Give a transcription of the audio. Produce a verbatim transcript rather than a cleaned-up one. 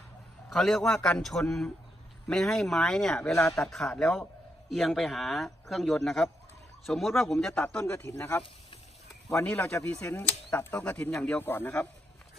เขาเรียกว่ากันชน ไม่ให้ไม้เนี่ย เวลาตัดขาดแล้วเอียงไปหาเครื่องยนต์นะครับ สมมุติว่าผมจะตัดต้นกระถินนะครับ วันนี้เราจะ present ตัดต้นกระถินอย่างเดียวก่อนนะครับ